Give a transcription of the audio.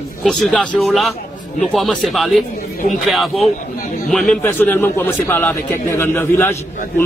Konsiltasyon yo la, nou kòmanse pale, pou m klè avè w, mwen menm pèsonèlman m kòmanse pale avèk kèk nèg anndan Vilaj pou.